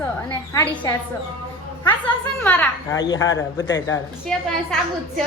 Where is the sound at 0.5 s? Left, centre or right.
Centre.